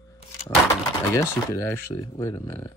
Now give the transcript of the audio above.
I guess you could actually, wait a minute.